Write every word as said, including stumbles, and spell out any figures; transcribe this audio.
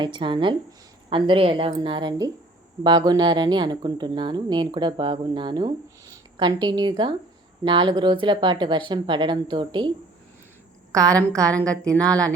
Channel. అందరూ ఎలా ఉన్నారండి? బాగున్నారని అనుకుంటున్నాను. నేను కూడా బాగున్నాను. కంటిన్యూగా నాలుగు రోజుల పాటు వర్షం పడడంతో కారం కారంగా తినాలని.